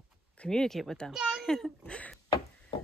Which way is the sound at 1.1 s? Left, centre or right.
Centre.